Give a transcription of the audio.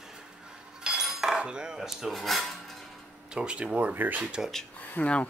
So now that's still a little toasty warm here, see, touch. No.